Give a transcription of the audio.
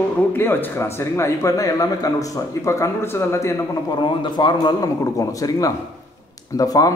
ரூட்லேயே வச்சுக்கலாம், சரிங்களா? இப்போ என்ன எல்லாமே கண்டுபிடிச்சிட்டோம். இப்போ கண்டுபிடிச்சது எல்லாத்தையும் என்ன பண்ண போகிறோம்? இந்த ஃபார்முலாவில் நம்ம கொடுக்கணும், சரிங்களா? இந்த ஃபார்ம்.